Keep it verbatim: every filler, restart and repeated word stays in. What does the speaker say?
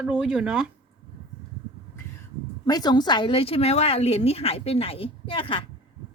รู้อยู่เนาะ ไม่สงสัยเลยใช่ไหมว่าเหรียญนี้หายไปไหน เนี่ยค่ะ